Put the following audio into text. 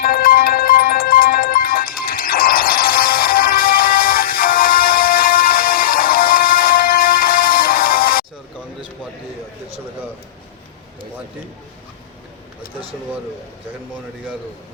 YSR Congress party అధ్యక్షులుగా party అధ్యక్షుల వారు జగన్మోహన్ రెడ్డి గారు.